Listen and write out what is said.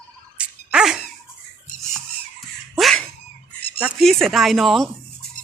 อ่ะ เว้ย รักพี่เสียดายน้อง